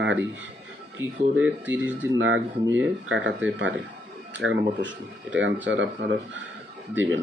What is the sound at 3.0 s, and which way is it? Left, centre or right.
Speech, right.